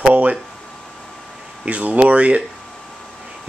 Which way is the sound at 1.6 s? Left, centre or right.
Right.